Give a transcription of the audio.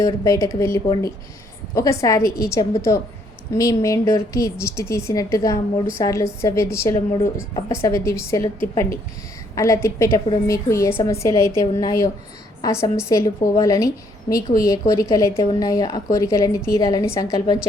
Door బయటకు వెళ్ళిపోండి. ఒకసారి ఈ చెంబుతో మీ మెయిన్ డోర్కి దిష్టి తీసినట్టుగా 3 సార్లు సవ్య దిశలో, 3 అపసవ్య దిశలో తిప్పండి. అలా తిప్పేటప్పుడు మీకు ఏ సమస్యలు అయితే ఉన్నాయో ఆ సమస్యలు పోవాలని, మీకు ఏ కోరికలు అయితే ఉన్నాయో ఆ కోరికలన్నీ తీరాలని సంకల్పం.